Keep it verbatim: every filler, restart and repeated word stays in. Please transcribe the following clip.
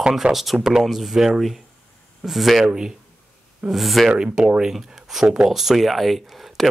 Contrast to Blond's very, very, very boring football. So yeah, I